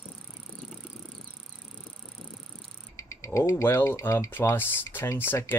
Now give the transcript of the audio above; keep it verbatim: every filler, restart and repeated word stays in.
Oh well, um, plus ten seconds.